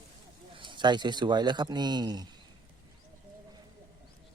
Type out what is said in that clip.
ไส้สวยๆเลยครับนี่